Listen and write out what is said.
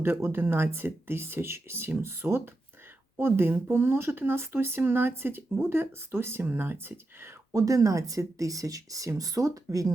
Буде 11 700. 1 помножити на 117 буде 117. 11 700 відняти.